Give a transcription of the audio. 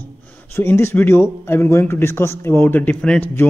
So in this video I will going to discuss about the different zones.